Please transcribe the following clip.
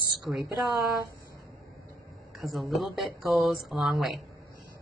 Scrape it off, because a little bit goes a long way.